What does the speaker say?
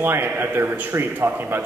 Client at their retreat talking about